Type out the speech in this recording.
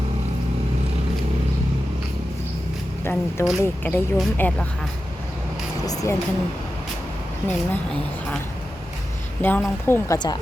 ตอนตัวเลขก็ได้โยมแอดแล้วค่ะ ที่เซียนเพิ่น เน้นมาให้ค่ะ เดี๋ยวน้องภูมิก็จะ